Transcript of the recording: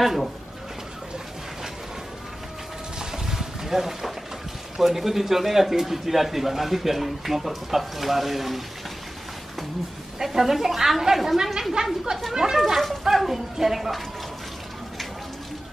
Anu. Ya. Pun niku diculke kajeng didilati, Pak. Nanti biar mempercepat keluar ini. Jaman sing anu kan. Jaman nang Mbak, kok jaman nang Mbak. Dereng kok.